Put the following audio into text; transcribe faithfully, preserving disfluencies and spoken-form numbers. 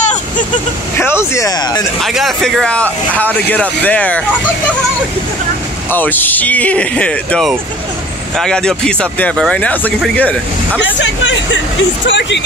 Hells yeah! And I gotta figure out how to get up there. Oh shit! Dope. I gotta do a piece up there, but right now it's looking pretty good. I'm Yeah, check my, he's twerking.